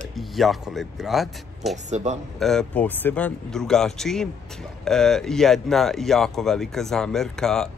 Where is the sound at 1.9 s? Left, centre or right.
Right.